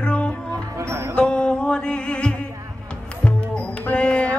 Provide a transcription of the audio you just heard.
รู้ตัวดี สู้เปล